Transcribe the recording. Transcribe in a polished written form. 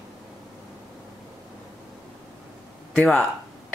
では、